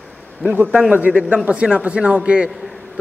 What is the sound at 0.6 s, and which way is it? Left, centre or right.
Speech, right.